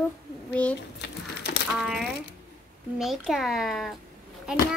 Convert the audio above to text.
With our makeup. And now